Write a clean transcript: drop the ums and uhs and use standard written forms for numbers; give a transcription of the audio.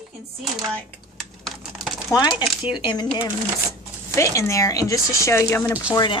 You can see quite a few M&Ms fit in there, and just to show you, I'm going to pour it